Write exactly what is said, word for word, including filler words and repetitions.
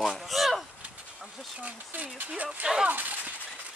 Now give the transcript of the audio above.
I'm just trying to see if he okay.